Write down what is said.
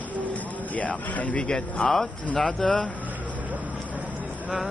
Yeah, can we get out another?